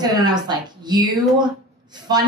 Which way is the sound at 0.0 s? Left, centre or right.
Centre.